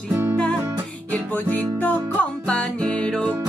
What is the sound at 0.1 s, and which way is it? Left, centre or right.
Music, right.